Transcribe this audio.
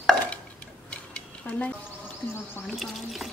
پہلاں تے ہن پانی پاواں گے۔